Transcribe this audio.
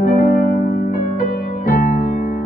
(no speech)